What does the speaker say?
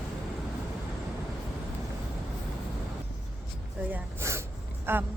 So, yan.